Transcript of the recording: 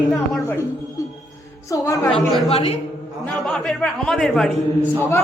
না আমার বাড়ি। সবার বাড়ি। বাড়ি। না, বাপের বাড়ি, আমাদের বাড়ি। সবার।